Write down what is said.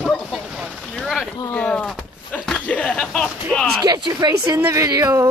You're right. Oh. Yeah. Just get your face in the video.